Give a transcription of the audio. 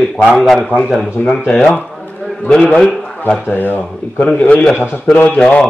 광가는 광자는 무슨 광자예요? 늙을 가자예요. 그런 게 의미가 싹싹 들어오죠.